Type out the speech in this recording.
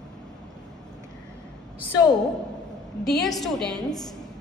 So, dear students,